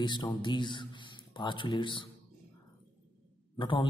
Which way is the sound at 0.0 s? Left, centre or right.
Centre.